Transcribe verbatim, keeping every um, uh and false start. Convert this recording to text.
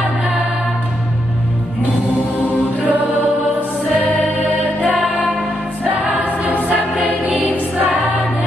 Múdrosť sveta s bázňou sa pred ním skláňa.